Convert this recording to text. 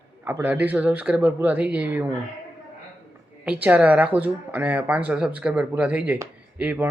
આપણે 250 સબસ્ક્રાઈબર પૂરા થઈ જાય એવી હું ઈચ્છા રાખું છું અને 500 સબસ્ક્રાઈબર પૂરા થઈ જાય એવી પણ.